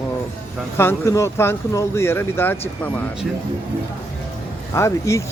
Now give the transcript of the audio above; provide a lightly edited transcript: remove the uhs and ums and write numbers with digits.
O tankın olduğu yere bir daha çıkmam abi. Niçin? Abi ilk